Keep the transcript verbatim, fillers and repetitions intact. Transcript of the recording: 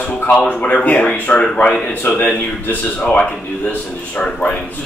School, college, whatever, Yeah. where you started writing, and so then you this is, oh, I can do this, and just started writing.